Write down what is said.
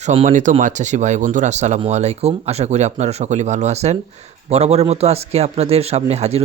সম্মানিত মাছ চাষি ভাই বন্ধুরা, আসসালামু আলাইকুম। আশা করি আপনারা সকলেই ভালো আছেন। বরাবরের মতো আজকে আপনাদের সামনে হাজির।